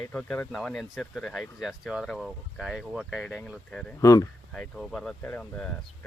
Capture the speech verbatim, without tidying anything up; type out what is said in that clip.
Height ಹೋಗ್ಯಾರ ನಾವ ನೆನ್ಸಿರ್ತೀವಿ ರೀ. ಹೈಟ್ ಜಾಸ್ತಿ ಹೋದ್ರೆ ಅವು ಕಾಯಿ ಹೂವು ಕಾಯಿ ಹಿಡಿಯಂಗಿಲ್ಲ ಅಂತ ಹೇಳಿ. ಹ್ಞೂ ರೀ. ಹೈಟ್ ಹೋಗ್ಬಾರ್ದು ಅಂತೇಳಿ ಒಂದು ಸ್ಪ್ರೇ.